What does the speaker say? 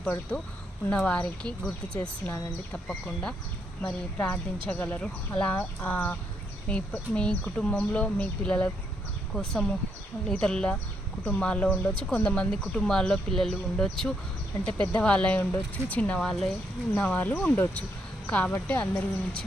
పడుతూ ఉన్నవారికి గుర్తు చేస్తున్నానండి. తప్పకుండా మరి ప్రార్థించగలరు. అలా మీ మీ కుటుంబంలో మీ పిల్లల కోసము ఇతరుల కుటుంబాల్లో ఉండొచ్చు, కొంతమంది కుటుంబాల్లో పిల్లలు ఉండొచ్చు, అంటే పెద్దవాళ్ళై ఉండొచ్చు, చిన్నవాళ్ళు ఉన్నవాళ్ళు ఉండొచ్చు. కాబట్టి అందరి గురించి.